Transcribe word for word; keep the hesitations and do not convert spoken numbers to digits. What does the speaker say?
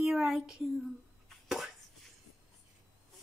Here I come.